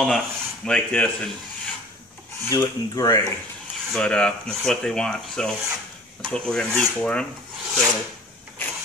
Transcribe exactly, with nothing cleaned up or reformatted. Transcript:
Walnut like this and do it in gray, but uh, that's what they want, so that's what we're gonna do for them. So.